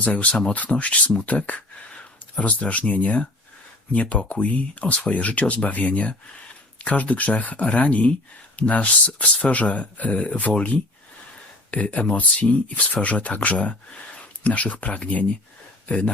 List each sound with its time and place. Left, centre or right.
0.0 s speech: left